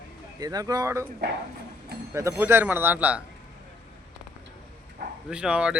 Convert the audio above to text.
ఏందనుకున్నావు, వాడు పెద్ద పూజారి మన దాంట్లో. చూసిన వాడు.